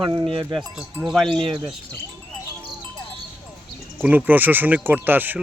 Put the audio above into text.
Phone নিয়ে ব্যস্ত, mobile নিয়ে ব্যস্ত। কোনো প্রশাসনিক কর্তা আসছিল?